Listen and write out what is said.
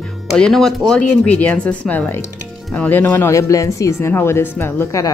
Well, you know what all the ingredients smell like. And all you know when all your blend seasoning, how it smell. Look at that.